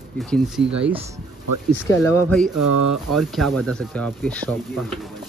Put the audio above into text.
You can see guys. और इसके अलावा भाई और क्या बता सकते हो आपके शॉप का?